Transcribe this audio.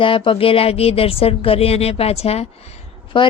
પગે લાગી દર્શન કરી અને પાછા.